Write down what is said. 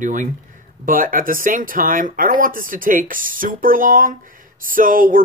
Doing. But at the same time, I don't want this to take super long, so we're